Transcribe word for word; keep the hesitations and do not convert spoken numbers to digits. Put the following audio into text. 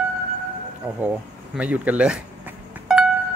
โอ้โห ไม่หยุดกันเลย